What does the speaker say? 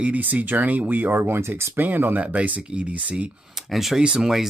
EDC journey, we are going to expand on that basic EDC and show you some ways